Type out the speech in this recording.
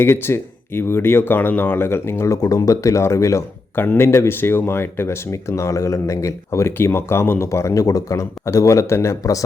പ്രത്യേകിച്ച് ഈ വീഡിയോ കാണുന്ന ആളുകൾ നിങ്ങളുടെ കുടുംബത്തിൽ അറിവിലോ കണ്ണിന്റെ വിഷയവുമായിട്ട് വിഷമിക്കുന്ന ആളുകളുണ്ടെങ്കിൽ അവർക്ക് ഈ മക്കാമൊന്ന് പറഞ്ഞു കൊടുക്കണം. അതുപോലെ തന്നെ